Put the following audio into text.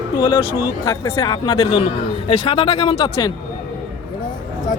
একটু হলেও সুযোগ থাকতেছে আপনাদের জন্য। এই সাদাটা কেমন চাচ্ছেন?